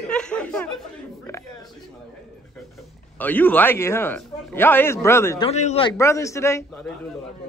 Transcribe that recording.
Oh, you like it, huh? Y'all is brothers. Don't they look like brothers today? No, they do look like brothers.